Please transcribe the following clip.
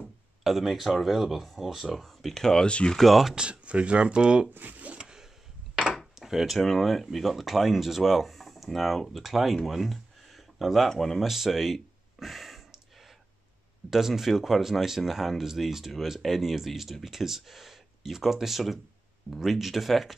Other makes are available also, because you've got, for example, pair terminal in it, we got the Kleins as well. Now the Kleinn one, now that one I must say doesn't feel quite as nice in the hand as these do, as any of these do, because you've got this sort of ridged effect.